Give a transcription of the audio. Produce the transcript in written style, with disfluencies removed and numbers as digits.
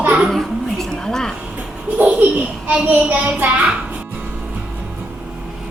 อะไรเขาหน่อยซะแล้วล่ะ อันนี้เลยปะ